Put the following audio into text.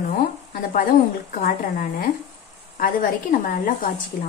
அந்த பதம் உங்களுக்கு காட்டுறேன் நான். அது வரைக்கும் நம்ம நல்லா காய்ச்சிக்கலாம்.